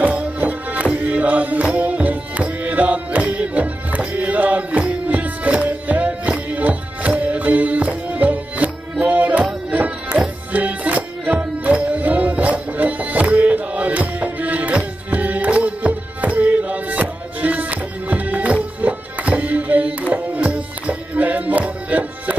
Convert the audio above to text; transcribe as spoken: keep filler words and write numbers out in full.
Quidam ludum, quidam vivum, quidam indiscrete vivum, sed ludo cum orante, et suicidam dolorante, quidam ibi vestiuntur, quidam sacis indiuntur, ibi nullius iben mortem.